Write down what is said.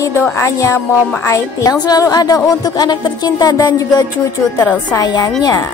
Doanya Mom Aiti yang selalu ada untuk anak tercinta dan juga cucu tersayangnya.